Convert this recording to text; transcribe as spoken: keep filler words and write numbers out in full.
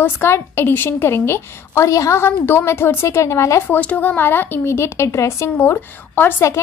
का एडिशन करेंगे और यहाँ हम दो मेथड से करने वाले हैं। फर्स्ट होगा हमारा immediate addressing mode और सेकेंड।